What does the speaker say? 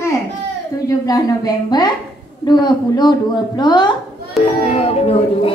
17 November 2022.